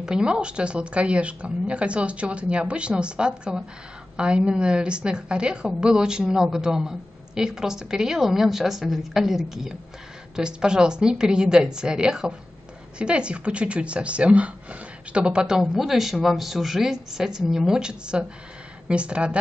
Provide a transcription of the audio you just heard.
Понимала, что я сладкоежка. Мне хотелось чего-то необычного, сладкого, а именно лесных орехов было очень много дома. Я их просто переела, у меня началась аллергия. То есть, пожалуйста, не переедайте орехов, съедайте их по чуть-чуть совсем, чтобы потом в будущем вам всю жизнь с этим не мучиться, не страдать.